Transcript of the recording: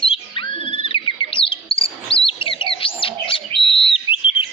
(no speech)